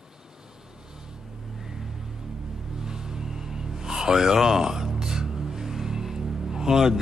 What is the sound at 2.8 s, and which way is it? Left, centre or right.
Music, right.